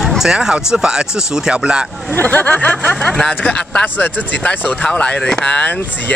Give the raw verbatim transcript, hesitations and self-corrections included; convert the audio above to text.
怎样好吃法？吃薯条不啦？那这个阿达是自己戴手套来的，你看几。